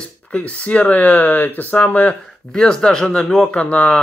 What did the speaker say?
Серые, эти самые, без даже намека на